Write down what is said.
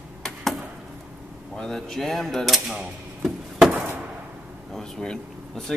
Why that jammed, I don't know. That was weird. Let's see.